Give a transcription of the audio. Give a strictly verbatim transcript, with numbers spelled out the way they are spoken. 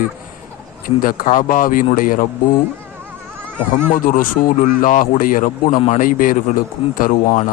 இந்த காபாவினுடைய ரப்பு, முஹம்மது ரசூலுல்லாஹுடைய ரப்பு நம் அனைவர்களுக்கும் தருவானா.